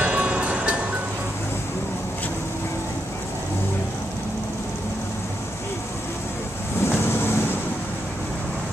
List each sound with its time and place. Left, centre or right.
0.0 s music: centre
6.8 s vehicle: left